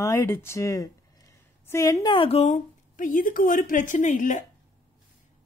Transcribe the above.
ஆயிடுச்சு. ஸோ என்ன ஆகும்? இப்போ இதுக்கு ஒரு பிரச்சனை இல்லை.